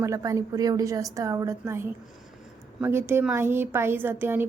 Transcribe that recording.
मला पाणीपुरी एवढी जास्त आवडत नाही. मग इथे माही पायी जाते आणि.